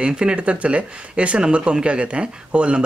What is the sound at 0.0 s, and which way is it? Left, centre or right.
Speech, right.